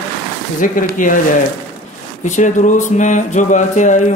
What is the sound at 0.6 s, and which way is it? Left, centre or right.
Speech, left.